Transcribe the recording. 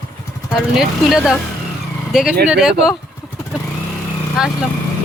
আর net তুলে দাও, দেখে শুনে রেখো। আসলাম।